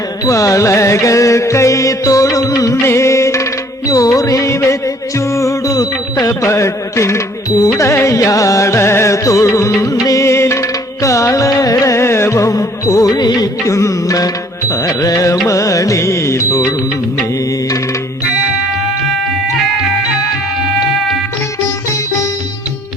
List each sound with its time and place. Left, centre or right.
0.3 s music: left
13.7 s music: left